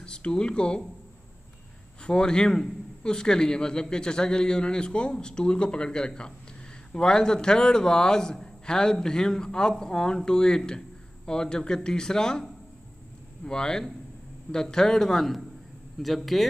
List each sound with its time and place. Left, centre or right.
0.0 s speech: centre
2.0 s a man's voice: centre
13.5 s a man's voice: centre